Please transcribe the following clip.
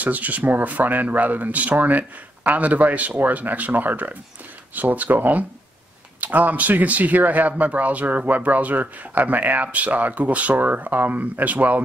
As just more of a front end rather than storing it on the device or as an external hard drive. So let's go home. So you can see here I have my browser, web browser, I have my apps, Google Store as well.